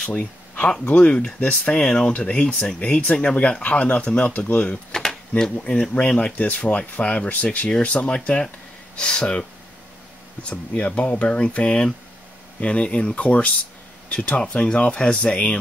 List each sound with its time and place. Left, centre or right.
0.0 s speech: left
10.5 s speech: left